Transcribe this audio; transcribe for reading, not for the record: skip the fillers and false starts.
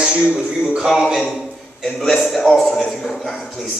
You if you would come and bless the offering, if you don't mind, please.